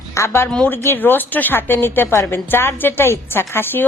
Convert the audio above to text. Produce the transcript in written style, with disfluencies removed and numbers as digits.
আবার মুরগির রোস্টও সাথে নিতে পারবেন, যার যেটা ইচ্ছা, খাসিও।